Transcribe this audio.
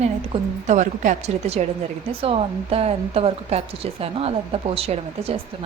నేనైతే కొంతవరకు క్యాప్చర్ అయితే చేయడం జరిగింది. సో అంతా ఎంతవరకు క్యాప్చర్ చేశానో అదంతా పోస్ట్ చేయడం అయితే చేస్తున్నాను.